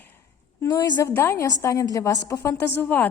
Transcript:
Ну і завдання останнє для вас — пофантазувати.